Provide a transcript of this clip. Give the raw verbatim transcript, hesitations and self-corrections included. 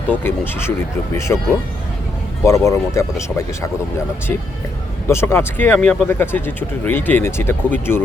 এবং শিশু হৃদরোগ বিশেষজ্ঞ। বরাবরের মতো আপনাদের সবাইকে স্বাগতম জানাচ্ছি। দর্শক, আজকে আমি আপনাদের কাছে যে ছোট রিলটি এনেছি এটা খুবই জরুরি।